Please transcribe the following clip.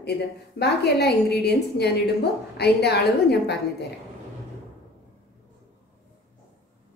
ഇത്. ബാക്കി എല്ലാ ഇൻഗ്രീഡിയൻസ് ഞാൻ ഇടുമ്പോൾ അതിന്റെ അളവ് ഞാൻ പറഞ്ഞു തരാം.